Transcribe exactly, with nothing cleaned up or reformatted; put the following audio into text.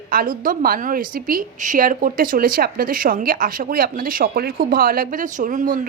আলুর দম বানানোর রেসিপি শেয়ার করতে চলেছি আপনাদের সঙ্গে। আশা করি আপনাদের সকলের খুব ভালো লাগবে। তো চলুন বন্ধু।